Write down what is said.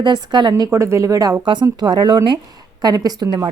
మార్గదర్శకాలన్నీ కూడా వెలువడే అవకాశం త్వరలోనే కనిపిస్తుంది అన్నమాట.